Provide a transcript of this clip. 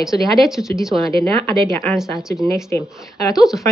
So they added 2 to this one and then they added their answer to the next term. And I told to find